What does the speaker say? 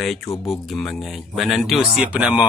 Chwo buk gi mang'eny. Bana nitie osiepna.